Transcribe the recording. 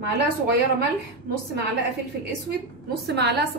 معلقه صغيرة ملح، نص معلقه فلفل أسود، نص معلقه.